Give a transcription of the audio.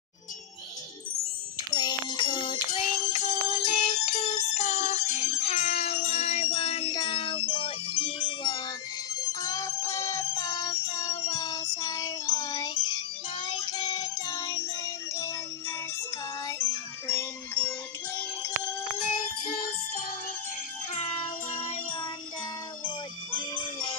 Twinkle, twinkle, little star, how I wonder what you are. Up above the world so high, like a diamond in the sky. Twinkle, twinkle, little star, how I wonder what you are.